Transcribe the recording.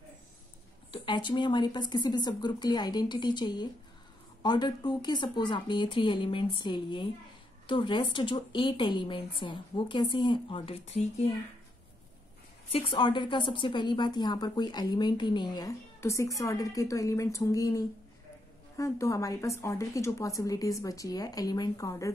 तो H में हमारे पास किसी भी सब ग्रुप के लिए आइडेंटिटी चाहिए। ऑर्डर 2 के सपोज आपने ये 3 एलिमेंट्स ले लिए, तो रेस्ट जो 8 एलिमेंट्स हैं वो कैसे हैं, ऑर्डर 3 के हैं। 6 ऑर्डर का सबसे पहली बात यहाँ पर कोई एलिमेंट ही नहीं है, तो 6 ऑर्डर के तो एलिमेंट्स होंगे ही नहीं। हाँ, तो हमारे पास ऑर्डर की जो पॉसिबिलिटीज बची है, एलिमेंट का ऑर्डर।